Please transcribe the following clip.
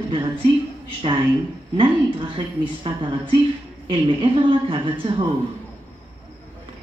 ברציף 2, נא להתרחק משפת הרציף אל מעבר לקו הצהוב.